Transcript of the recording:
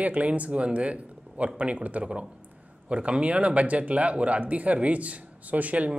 கிளைண்ட்ஸுக்கு வந்து ஒர்க் பண்ணி கொடுத்துருக்குறோம். ஒரு கம்மியான பட்ஜெட்டில் ஒரு அதிக ரீச் சோஷியல்.